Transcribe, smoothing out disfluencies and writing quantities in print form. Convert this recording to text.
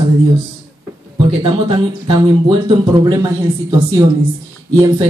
De Dios. Porque estamos tan envueltos en problemas y en situaciones y en